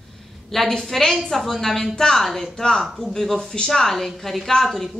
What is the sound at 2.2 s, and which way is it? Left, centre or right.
Speech, centre.